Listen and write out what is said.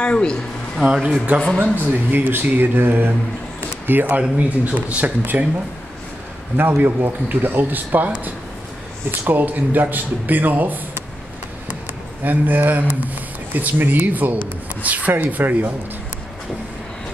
Are we? The government, here you see here are the meetings of the second chamber. And now we are walking to the oldest part. It's called in Dutch the Binnenhof. And it's medieval. It's very, very old.